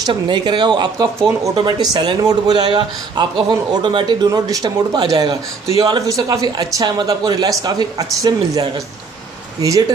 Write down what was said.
नहीं करेगा, वो आपका phone automatic silent mode पर हो जाएगा, आपका phone automatic do not disturb mode पर आ जाएगा। तो ये वाला फीचर काफ़ी अच्छा है, मतलब आपको रिलैक्स काफ़ी अच्छे से मिल जाएगा। नीचे।